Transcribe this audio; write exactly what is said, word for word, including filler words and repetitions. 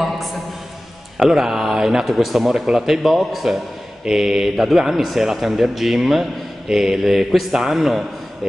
Box. Allora è nato questo amore con la Thai Box e da due anni sei alla Thunder Gym e quest'anno.